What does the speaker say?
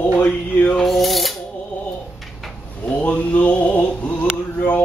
よこの浦。